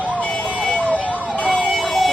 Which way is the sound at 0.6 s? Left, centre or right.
Left.